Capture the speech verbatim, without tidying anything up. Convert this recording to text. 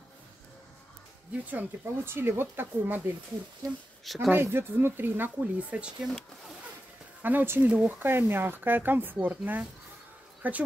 Девчонки, получили вот такую модель куртки. Шикарно. Она идет внутри на кулисочке. Она очень легкая, мягкая, комфортная. Хочу